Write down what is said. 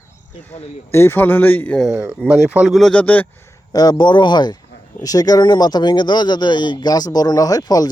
এই ফল হলেই, মানে ফলগুলো যাতে বড় হয় সে কারণে মাথা ভেঙে দেওয়া, যাতে এই গাছ বড় না হয়, ফল।